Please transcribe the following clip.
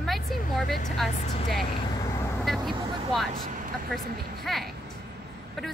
It might seem morbid to us today that people would watch a person being hanged, but it was